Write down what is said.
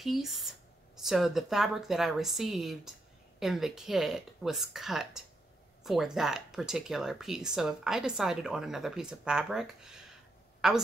Piece. So the fabric that I received in the kit was cut for that particular piece. So if I decided on another piece of fabric, I was